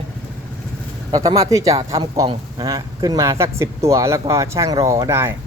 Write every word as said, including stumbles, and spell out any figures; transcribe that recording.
เราสามารถที่จะทำกล่องนะฮะขึ้นมาสัก สิบ ตัวแล้วก็ชั่งรอได้